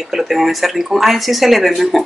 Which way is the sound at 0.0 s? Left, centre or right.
Centre.